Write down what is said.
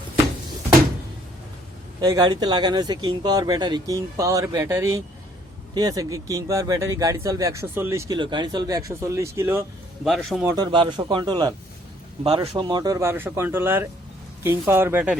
এই গাড়িতে লাগানো হয়েছে কিং পাওয়ার battery, king পাওয়ার ব্যাটারি, ঠিক আছে? কিং পাওয়ার ব্যাটারি। গাড়ি চলবে 140 কিলো, গাড়ি চলবে 140 kilo. 1200 motor, 1200 controller, 1200 motor, 1200 controller, king power battery.